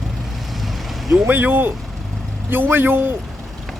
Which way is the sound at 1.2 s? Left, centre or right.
Right.